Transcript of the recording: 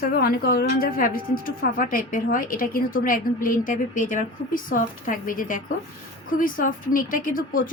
তবে অনেক organza fabrics কিন্তু একটু ফাঁপা টাইপের হয়, এটা কিন্তু তোমরা একদম প্লেন টাইপের পেয়ে যাবে। খুবই সফট থাকবে, যে দেখো খুবই সফট, নেকটা কিন্তু প্রচুর।